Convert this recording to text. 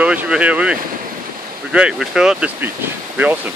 I wish you were here with me. It'd be great, we'd fill up this beach. It'd be awesome.